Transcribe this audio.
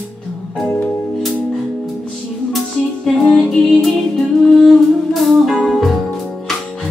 と安心しているの。